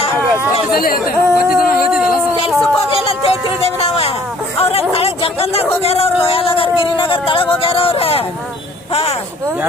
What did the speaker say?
ಕೆಲ್ಸಕ್ಕೆ ಹೋಗ್ಯಾರ ಅಂತ ಹೇಳಿ ತಿಳಿದೇವಿ ನಾವ. ಅವ್ರ ತಳಗ್ ಜಂಗಲ್ದಾಗ ಹೋಗ್ಯಾರ ಅವ್ರು, ಲೋಯಾನಗರ್, ಗಿರಿನಗರ್ ತಳಗ್ ಹೋಗ್ಯಾರ ಅವ್ರ. ಹಾ.